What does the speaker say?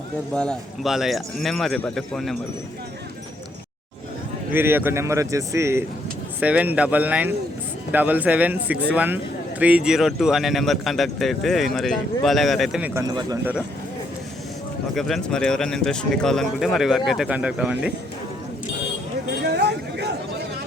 Balayya. Number చెప్పండి, phone number. వీరి యొక్క నెంబర్ వచ్చేసి 7997761302 అనే నెంబర్ కాంటాక్ట్ అయితే మరి బాలయ్య గారు అయితే మీకు అందుబాటులో ఉంటారు. ఓకే ఫ్రెండ్స్, మరి ఎవరైనా ఇంట్రెస్ట్ ఉండి కావాలనుకుంటే మరి వారికి అయితే కాంటాక్ట్ అవ్వండి.